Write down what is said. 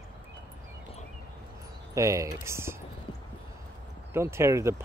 Rex. Don't tear it apart.